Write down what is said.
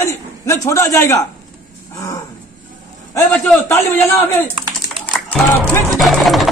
नहीं छोटा जाएगा। ए बच्चों ताली बजाना अभी। फिर।